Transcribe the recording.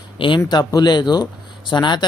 ఏం తప్పు లేదు. సనాతన.